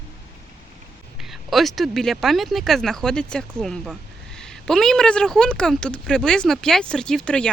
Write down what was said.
Ось тут біля пам'ятника знаходиться клумба. По моїм розрахункам, тут приблизно 5 сортів троянд.